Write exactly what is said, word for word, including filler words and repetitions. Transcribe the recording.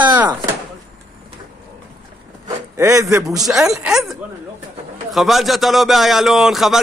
איזה בושה, אין, איזה... חבל שאתה לא באיילון, חבל.